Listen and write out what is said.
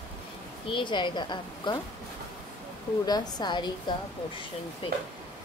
ये जाएगा आपका पूरा साड़ी का पोर्शन पे।